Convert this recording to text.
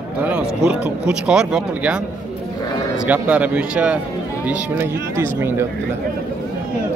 Qo'chqor boqilgan. Gaplari bo'yicha 5 million 700 ming deyaptilar.